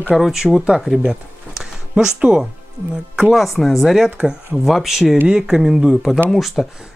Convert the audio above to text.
Короче, вот так, ребят. Ну что, классная зарядка, вообще рекомендую, потому что